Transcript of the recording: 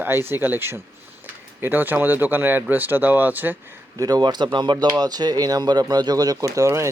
আইসি collection. এটা হচ্ছে আমাদের দোকানের অ্যাড্রেসটা দেওয়া আছে, দুইটা হোয়াটসঅ্যাপ নাম্বার দেওয়া আছে, এই নাম্বারে আপনারা যোগাযোগ করতে পারবেন।